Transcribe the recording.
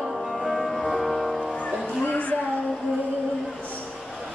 But use all of this.